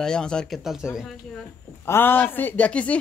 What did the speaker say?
Allá vamos a ver qué tal se ve. Ah, sí, de aquí sí.